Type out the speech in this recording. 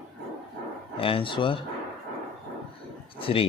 Answer 3.